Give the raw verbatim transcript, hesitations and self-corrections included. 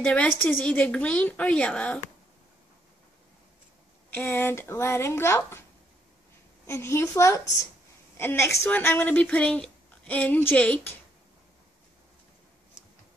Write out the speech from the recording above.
The rest is either green or yellow. And let him go. And he floats. And next one, I'm gonna be putting in Jake.